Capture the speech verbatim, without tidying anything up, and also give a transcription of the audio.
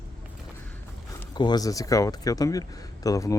Кого зацікавив такий автомобіль, телефонуйте.